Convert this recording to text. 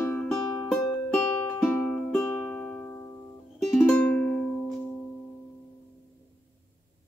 (no speech)